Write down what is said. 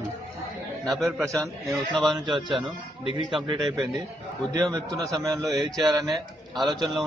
నా పేరు ప్రశాంత్, నేను హుస్నాబాద్ నుంచి వచ్చాను. డిగ్రీ కంప్లీట్ అయిపోయింది. ఉద్యోగం వెతుకుతున్న సమయంలో ఏది చేయాలనే ఆలోచనలో.